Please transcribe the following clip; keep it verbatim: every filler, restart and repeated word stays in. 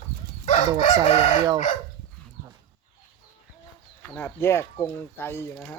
โดดใส่อย่างเดียว นะครับ ขนาดแยกกรงไกลอยู่นะฮะ